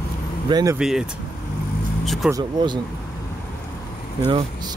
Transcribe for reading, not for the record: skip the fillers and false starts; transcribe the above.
Renovated, which of course it wasn't, you know.